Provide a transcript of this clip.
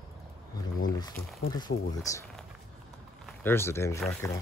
What a wonderful, wonderful woods. There's the Dame's Rocket off.